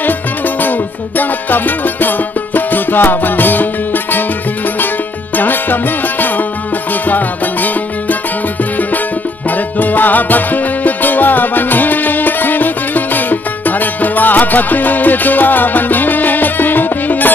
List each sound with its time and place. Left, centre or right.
0.6 s music: left
5.3 s music: left
9.5 s music: left